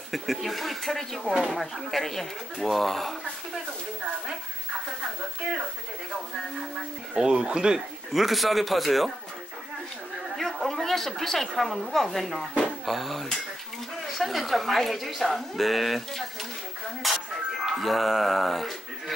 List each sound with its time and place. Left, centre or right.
0.1 s speech: centre
7.2 s speech: right
8.1 s speech: centre
10.3 s a woman's voice: centre